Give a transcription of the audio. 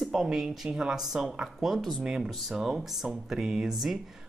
Principalmente em relação a quantos membros são, que são 13.